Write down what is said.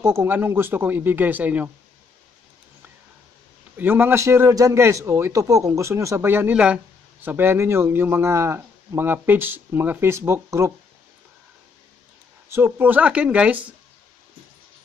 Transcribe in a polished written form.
Ko kung anong gusto kong ibigay sa inyo. Yung mga sharer dyan guys, o ito po, kung gusto nyo sabayan nila, sabayan ninyo yung mga page, mga Facebook group. So, pro sa akin guys,